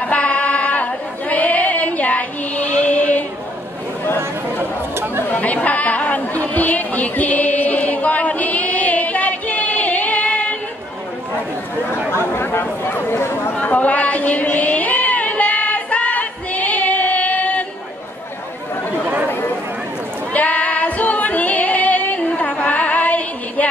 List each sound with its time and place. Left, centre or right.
0.0 s singing: left
5.2 s chatter: left
6.5 s a sound: left
12.2 s chatter: left
13.6 s a sound: left
19.0 s chatter: right
20.3 s female singing: left